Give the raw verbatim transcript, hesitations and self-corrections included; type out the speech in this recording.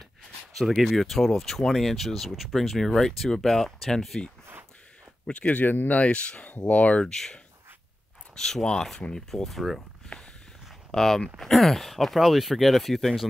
So they give you a total of twenty inches, which brings me right to about ten feet, which gives you a nice large swath when you pull through. Um, I'll probably forget a few things on